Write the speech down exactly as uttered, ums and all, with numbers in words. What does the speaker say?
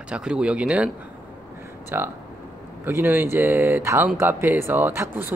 자, 그리고 여기는 자 여기는 이제 다음 카페에서 타쿠.